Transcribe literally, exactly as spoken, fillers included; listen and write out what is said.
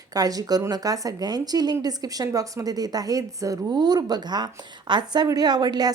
काळजी करू नका, सगळ्यांची लिंक डिस्क्रिप्शन बॉक्समध्ये देत आहे, जरूर बघा. आजचा व्हिडिओ आवडल्यास.